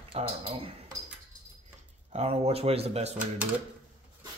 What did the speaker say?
I don't know. I don't know which way is the best way to do it.